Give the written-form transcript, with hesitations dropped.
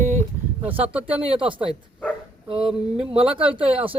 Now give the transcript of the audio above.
सातत्याने येत असतायत. मला कळतंय असं.